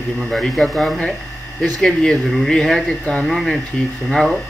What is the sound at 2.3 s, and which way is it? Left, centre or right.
Speech, centre.